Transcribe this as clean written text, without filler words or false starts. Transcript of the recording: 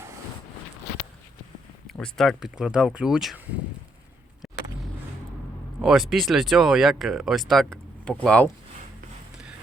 Ось так підкладав ключ. Ось після цього, як ось так поклав.